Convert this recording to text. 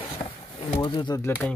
Вот это для коньков.